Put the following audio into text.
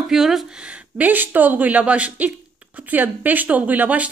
Yapıyoruz? 5 dolguyla ilk kutuya 5 dolguyla.